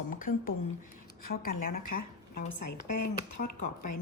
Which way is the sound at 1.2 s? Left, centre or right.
Left.